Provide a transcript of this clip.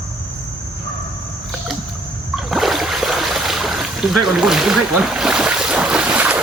ตุ้มไข่ก่อนทุกคน ตุ้มไข่ก่อน